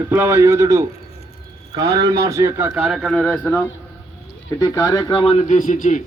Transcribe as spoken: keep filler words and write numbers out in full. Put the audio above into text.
విప్లవ యోధుడు Karl marks యొక్క కార్యక్రమం నిర్వహిస్తున్నాం. ఇటు కార్యక్రమాన్ని ఉద్దేశించి.